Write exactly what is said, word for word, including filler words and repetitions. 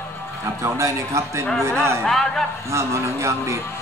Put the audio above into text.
จับจองได้นะครับเต้นด้วยได้ ห้ามเอาหนังยางเด็ด